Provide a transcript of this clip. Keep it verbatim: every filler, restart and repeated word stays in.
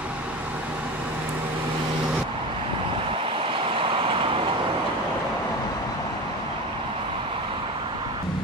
(no speech)